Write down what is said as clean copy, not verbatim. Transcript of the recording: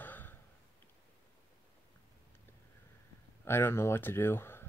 I don't know what to do.